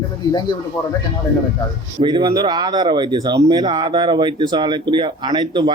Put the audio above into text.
இலங்கை விட்டு போகிறதா கனடாவில் நடக்காது. இது வந்து ஒரு ஆதார வைத்தியசாலை. உண்மையில ஆதார வைத்தியசாலைக்குரிய அனைத்து.